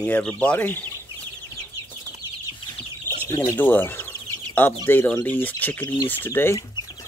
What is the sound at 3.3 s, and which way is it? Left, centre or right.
Speech, centre.